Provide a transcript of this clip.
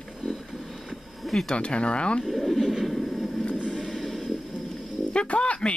Please don't turn around. You caught me!